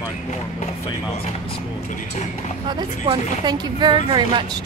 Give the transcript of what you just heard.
More and more females into the sport. Oh, that's wonderful. Thank you very, very much.